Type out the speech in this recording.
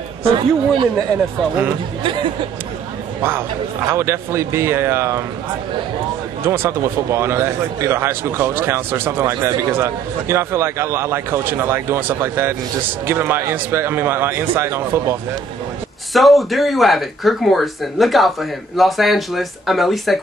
So if you weren't in the NFL, what would you be? Wow, I would definitely be doing something with football. I know that either a high school coach, counselor, something like that, because I feel like I like coaching, I like doing stuff like that, and just giving my insight on football. So there you have it, Kirk Morrison. Look out for him. In Los Angeles, I'm Elie.